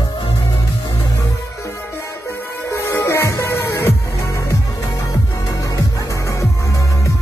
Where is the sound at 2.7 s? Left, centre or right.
Left.